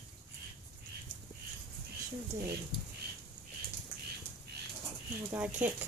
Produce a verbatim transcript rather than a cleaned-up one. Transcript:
I sure did. Little guy can't